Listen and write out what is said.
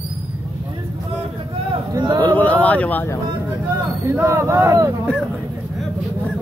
बोल बोल, आवाज आवाज आवाज। जिंदाबाद।